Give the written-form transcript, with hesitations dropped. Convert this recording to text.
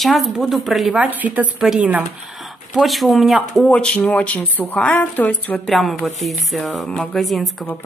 Сейчас буду проливать фитоспорином. Почва у меня очень-очень сухая, то есть вот прямо вот из магазинского.